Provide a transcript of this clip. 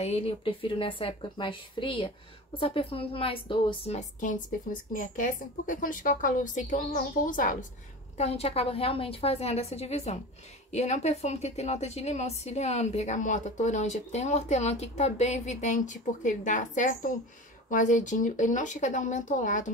Ele, eu prefiro nessa época mais fria usar perfumes mais doces, mais quentes, perfumes que me aquecem, porque quando chegar o calor eu sei que eu não vou usá-los. Então a gente acaba realmente fazendo essa divisão. E ele é um perfume que tem nota de limão siciliano, bergamota, toranja. Tem um hortelã aqui que tá bem evidente, porque ele dá certo um azedinho. Ele não chega a dar um mentolado.